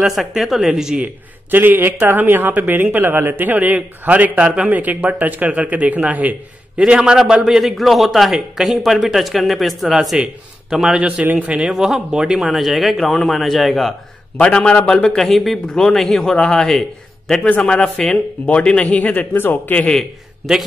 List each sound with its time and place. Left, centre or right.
0.0 s a man's voice: centre
0.9 s a man's voice: right
1.6 s a man's voice: right
6.9 s a man's voice: centre
7.6 s a man's voice: centre; by 11.7 s right
11.7 s a man's voice: centre
14.4 s a man's voice: left
15.2 s a man's voice: centre
15.6 s a man's voice: centre
18.9 s speech: left
19.3 s a man's voice: left